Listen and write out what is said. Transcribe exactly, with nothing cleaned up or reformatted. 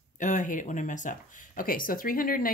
Oh, I hate it when I mess up. Okay, so three hundred